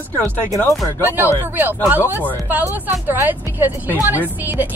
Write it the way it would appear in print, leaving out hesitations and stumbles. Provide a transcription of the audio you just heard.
This girl's taking over. Go for it. But no, for real. No, go for it. Follow us on Threads because if you want to see the